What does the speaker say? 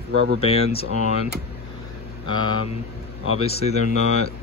Rubber bands on. Obviously they're not